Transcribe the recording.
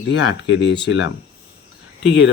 দিয়ে আটকে দিয়েছিলাম। ঠিক।